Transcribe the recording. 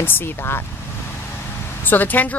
See that. So the tendril.